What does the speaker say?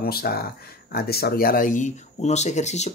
Vamos a desarrollar ahí unos ejercicios.